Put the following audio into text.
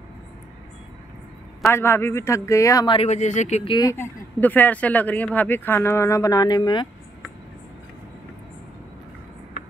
आज भाभी भी थक गई है हमारी वजह से, क्योंकि दोपहर से लग रही है भाभी खाना वाना बनाने में।